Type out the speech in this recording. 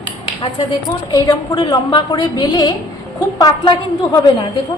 আচ্ছা দেখুন, এইরকম করে লম্বা করে বেলে, খুব পাতলা কিন্তু হবে না। দেখুন।